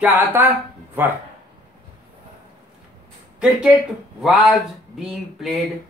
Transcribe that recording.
क्या आता? Were. Cricket was being played.